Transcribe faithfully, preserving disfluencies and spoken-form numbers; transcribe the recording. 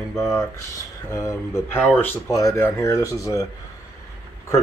Box. Um, the power supply down here, this is a